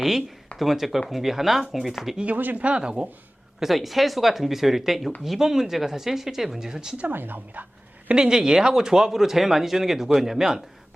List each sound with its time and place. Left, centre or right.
0.0 s speech: centre
2.2 s a woman's voice: right
2.6 s speech: centre
3.6 s speech: centre
7.1 s a woman's voice: right
8.1 s speech: centre